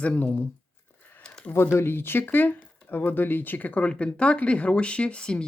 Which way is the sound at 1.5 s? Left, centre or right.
Left.